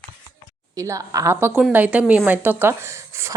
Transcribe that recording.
ఇలా ఆపకుండా అయితే మేమైతే ఒక.